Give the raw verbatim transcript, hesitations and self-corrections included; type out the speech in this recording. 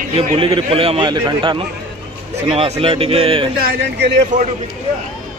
ଟିକେ ବୁଲିକରି ପଲେଇ ଆମ ଏଲିଫେଣ୍ଟାନୁ। ସେନୁ ଆସିଲେ ଟିକେ। आइलैंड के लिए फोटो।